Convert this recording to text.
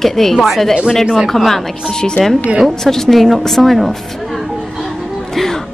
Get these so that when anyone come round they can just use them. Yeah. Oops, I just nearly knocked the sign off.